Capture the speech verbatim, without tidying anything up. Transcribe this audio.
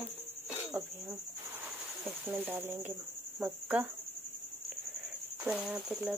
अभी हम इसमें डालेंगे मक्का। तो यहाँ पे लग।